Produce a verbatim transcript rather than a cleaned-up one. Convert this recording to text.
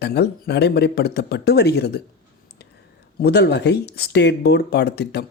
நடைமுறைப்படுத்தப்பட்டு வருகிறது. முதல் வகை ஸ்டேட் போர்டு பாடத்திட்டம்.